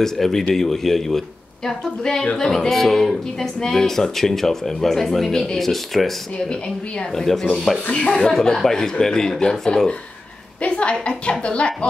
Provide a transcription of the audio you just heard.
Every day you will hear, you will Yeah, talk to them, play with them, so give them snacks. There's a change of environment. It's a stress. They a bit angry. The other fellow bite, the other fellow bite his belly. The other fellow. That's why I kept the light on.